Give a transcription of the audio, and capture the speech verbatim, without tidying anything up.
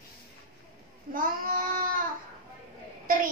Mga three.